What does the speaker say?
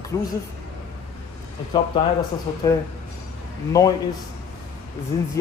Inclusive. Ich glaube daher, dass das Hotel neu ist, sind sie